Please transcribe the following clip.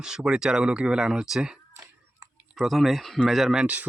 সুপারির চারাগুলো কীভাবে লাগানো হচ্ছে। প্রথমে মেজারমেন্ট।